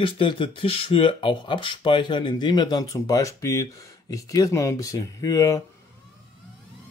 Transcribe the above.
Eingestellte Tischhöhe auch abspeichern, indem ihr dann zum Beispiel, ich gehe jetzt mal ein bisschen höher.